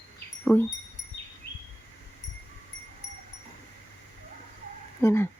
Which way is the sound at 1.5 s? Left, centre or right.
Left.